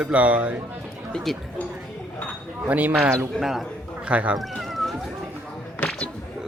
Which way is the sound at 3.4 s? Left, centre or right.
Centre.